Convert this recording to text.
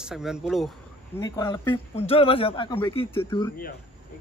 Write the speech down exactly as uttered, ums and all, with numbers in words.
sembilan puluh. Ini kurang lebih muncul, Mas, ya. Aku mbek iki jek dur. Iya.